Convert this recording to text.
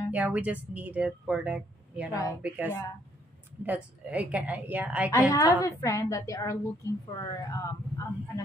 Yeah, we just need it for like, because that's I can, yeah, I can talk. I have A friend that they are looking for an